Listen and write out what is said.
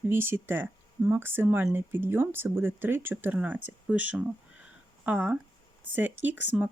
Вісі Т. Максимальний підйом — це буде 3,14. Пишемо А це х.